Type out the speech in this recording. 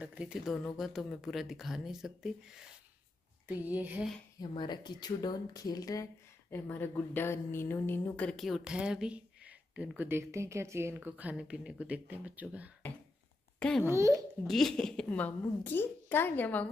रख रही थी दोनों का, तो मैं पूरा दिखा नहीं सकती। तो ये है हमारा किचू डॉन खेल रहा है, हमारा गुड्डा नीनू नीनू करके उठा है अभी। तो इनको देखते हैं क्या चाहिए इनको खाने पीने को, देखते हैं बच्चों का। क्या है मामू घी? मामू घी कहाँ गया मामू?